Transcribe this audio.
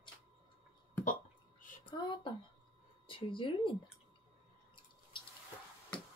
아따, 질질 흘린다.